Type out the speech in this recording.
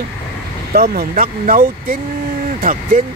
Tôm hùm đất nấu chín thật chín.